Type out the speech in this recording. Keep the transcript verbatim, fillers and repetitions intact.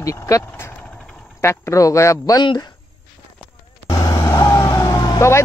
दिक्कत, ट्रैक्टर हो गया बंद। तो भाई।